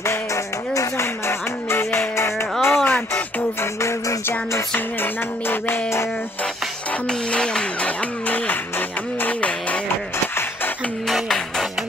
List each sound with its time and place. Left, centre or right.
0.0 s music: left
2.6 s a sound: left
3.8 s music: left
4.7 s music: left
7.1 s music: centre
10.1 s music: left
11.1 s music: centre